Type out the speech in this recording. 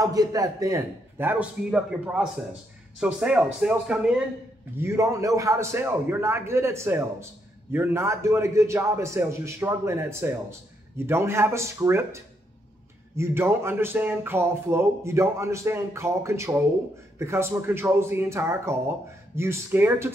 Get that thin. That'll speed up your process. So sales come in. You don't know how to sell. You're not good at sales. You're not doing a good job at sales. You're struggling at sales. You don't have a script. You don't understand call flow. You don't understand call control. The customer controls the entire call. You're scared to